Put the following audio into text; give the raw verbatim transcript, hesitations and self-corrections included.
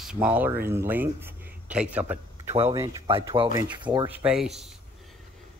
Smaller in length, takes up a twelve inch by twelve inch floor space.